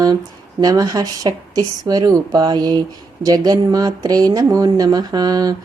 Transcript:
नमः शक्तिस्वरूपायै जगन्मात्रे नमो नमः।